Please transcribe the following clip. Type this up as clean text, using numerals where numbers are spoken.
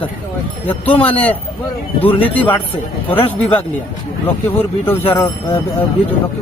এত মানে দুর্নীতি বাড়ছে ফরেস্ট বিভাগ নিয়ে। Lakshmipur beat officer,